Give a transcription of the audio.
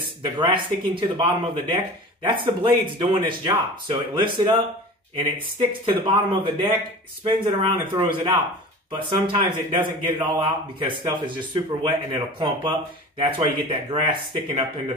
The grass sticking to the bottom of the deck, that's the blades doing its job. So it lifts it up and it sticks to the bottom of the deck, spins it around and throws it out. But sometimes it doesn't get it all out because stuff is just super wet and it'll clump up. That's why you get that grass sticking up into